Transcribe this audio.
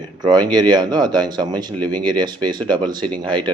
Drawing area ఉందో దానికి సంబంధించిన living area space, double ceiling height.